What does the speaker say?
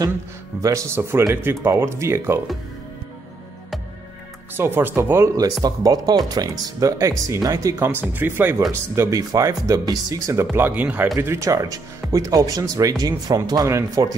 Versus a full electric powered vehicle. So first of all, let's talk about powertrains. The XC90 comes in three flavors, the B5, the B6 and the plug-in hybrid recharge, with options ranging from 240